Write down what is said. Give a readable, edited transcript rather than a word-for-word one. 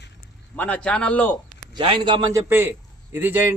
మన ఛానల్లో జాయిన్ కామని చెప్పి ఇది చేయండి.